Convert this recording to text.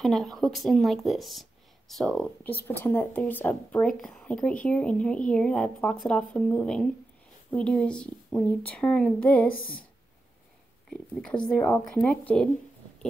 Kind of hooks in like this. So just pretend that there's a brick like right here and right here that blocks it off from moving. What you do is when you turn this, because they're all connected,